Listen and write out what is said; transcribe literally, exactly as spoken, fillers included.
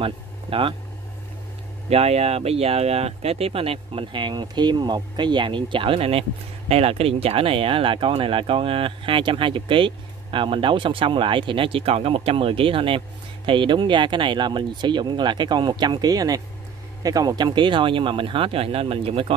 Mình đó. Rồi à, bây giờ à, kế tiếp anh em mình hàng thêm một cái dàn điện trở này anh em. Đây là cái điện trở này á, là con này là con hai trăm hai mươi ki lô gam. À, mình đấu song song lại thì nó chỉ còn có một trăm mười ki lô gam thôi anh em. Thì đúng ra cái này là mình sử dụng là cái con một trăm ki lô gam anh em, cái con một trăm ki lô gam thôi, nhưng mà mình hết rồi nên mình dùng cái con.